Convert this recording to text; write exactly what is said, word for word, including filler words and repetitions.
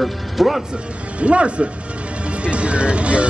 Bronson Larson. Because you're, you're.